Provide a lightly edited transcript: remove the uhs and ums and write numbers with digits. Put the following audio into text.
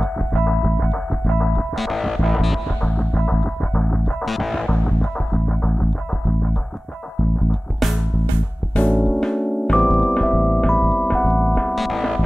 (no speech)